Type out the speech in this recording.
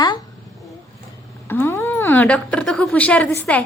हा, डॉक्टर तर खूप हुशार दिसताय.